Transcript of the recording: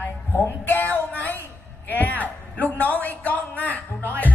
ผมแก้วไง แก้ว ลูกน้องไอ้ก้องอ่ะ ลูกน้องไอ้